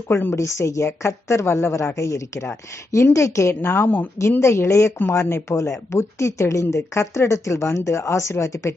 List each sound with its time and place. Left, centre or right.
0.1 s a woman's voice: left
0.4 s speech: left
3.6 s a woman's voice: left
4.4 s speech: left